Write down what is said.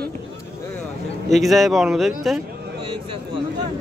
Egizagi bormidi bitta?